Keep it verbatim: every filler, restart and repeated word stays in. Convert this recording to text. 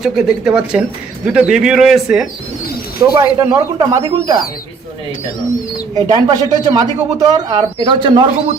চোখে দেখতে পাচ্ছেন দুটো বেবি রয়েছে। তো ভাই, এটা নর কোনটা, মাদি কোনটা? এই পিছনে এইটা নর। এই ডান পাশেটা হচ্ছে মাদি কবুতর আর এটা হচ্ছে নর কবুতর।